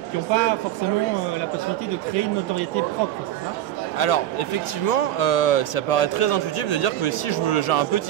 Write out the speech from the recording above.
Qui n'ont pas forcément la possibilité de créer une notoriété propre, c'est ça? Alors, effectivement, ça paraît très intuitif de dire que si j'ai un petit